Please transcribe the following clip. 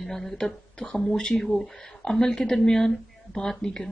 तब तो खामोशी हो, अमल के दरमियान बात नहीं करनी।